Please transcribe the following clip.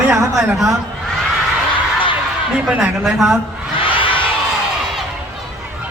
ไม่อยากให้ไปเหรอครับ รีบไปไหนกันไหมครับ